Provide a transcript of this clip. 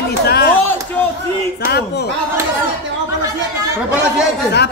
8-5. Sapo. Fue para las 7.